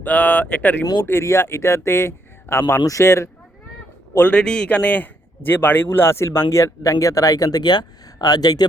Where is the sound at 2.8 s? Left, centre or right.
Left.